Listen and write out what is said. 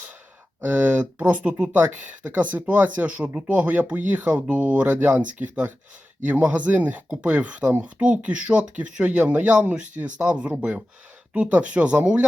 Просто тут така ситуація, що до того я поїхав до радянських так, і в магазин купив там втулки, щотки, все є в наявності, став, зробив. Тут все замовляв.